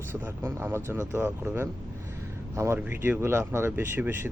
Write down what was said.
সুস্থ থাকুন, আমার জন্য দোয়া করবেন। আমার ভিডিওগুলো আপনারা বেশি বেশি।